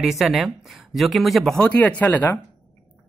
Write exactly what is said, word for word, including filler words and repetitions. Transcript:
Addition है जो कि मुझे बहुत ही अच्छा लगा।